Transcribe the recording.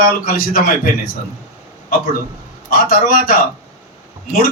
కలుషితం అయిపోయినాయి సార్ అప్పుడు. ఆ తర్వాత 3